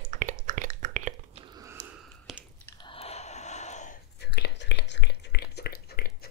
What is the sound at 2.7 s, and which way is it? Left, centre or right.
Whispering, centre.